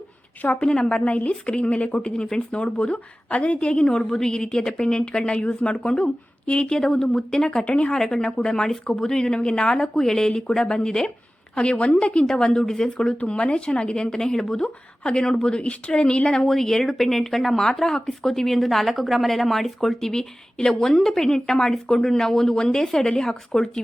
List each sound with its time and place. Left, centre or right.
0.6 s a woman's voice: left
2.9 s a woman's voice: left
3.8 s a woman's voice: centre; by 6.6 s left
6.6 s a woman's voice: left
7.6 s a woman's voice: left
7.9 s a woman's voice: centre
13.1 s a woman's voice: left
16.3 s speech: centre
18.3 s speech: centre
22.5 s a woman's voice: left
22.9 s a woman's voice: centre